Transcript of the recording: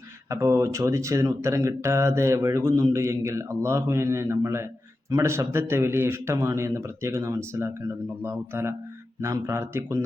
അപ്പോൾ ചോദിച്ചതിന് ഉത്തരം കിട്ടാതെ വഴുകുന്നുണ്ട് എങ്കിൽ അള്ളാഹുവിനെ നമ്മുടെ ശബ്ദത്തെ വലിയ ഇഷ്ടമാണ് എന്ന് പ്രത്യേകം നാം മനസ്സിലാക്കേണ്ടതുണ്ട്. അള്ളാഹു താല നാം പ്രാർത്ഥിക്കുന്ന.